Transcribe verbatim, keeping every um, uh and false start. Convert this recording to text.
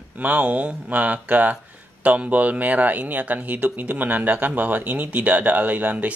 Mau, maka tombol merah ini akan hidup. Itu menandakan bahwa ini tidak ada aliran listrik.